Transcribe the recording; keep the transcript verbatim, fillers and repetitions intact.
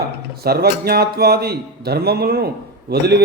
సర్వజ్ఞత్వాది ధర్మములను వదిలి.